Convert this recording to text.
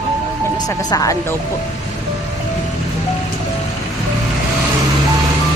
May nasagasaan daw po.